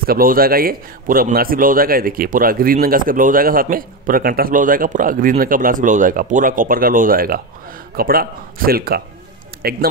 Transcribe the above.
इसका ब्लाउज आएगा, ये पूरा बनारसी ब्लाउज आएगा। ये देखिए पूरा ग्रीन रंग का इसका ब्लाउज आएगा, साथ में पूरा कंट्रास्ट ब्लाउज आएगा, पूरा ग्रीन रंग का बनारसी ब्लाउज आएगा, पूरा कॉपर का ब्लाउज आएगा, कपड़ा सिल्क का, एकदम।